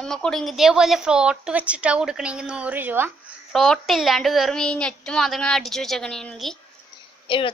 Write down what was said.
നമ്മൾ കൊടുക്കും ഇതേപോലെ ഫ്ലോട്ട് വെച്ചിട്ടാണ് കൊടുക്കണമെങ്കിൽ 100 രൂപ. ഫ്ലോട്ട് ഇല്ലാണ്ട് വെറും ഈ നെറ്റ് മാത്രം അടിച്ചു വെച്ചേക്കണമെങ്കിൽ.